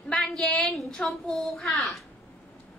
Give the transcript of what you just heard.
บานเย็นชมพูค่ะ